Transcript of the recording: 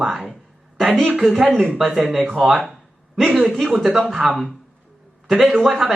หมาย แต่นี่คือแค่1%ในคอร์ส นี่คือที่คุณจะต้องทำ จะได้รู้ว่าถ้าไป